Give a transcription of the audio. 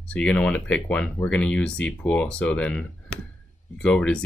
So you're going to want to pick one. We're going to use Zpool. So then you go over to